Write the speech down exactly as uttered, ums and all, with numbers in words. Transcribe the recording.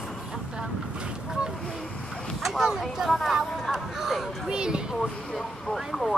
Well, a run out at six, Really? Horses in Sport Corner.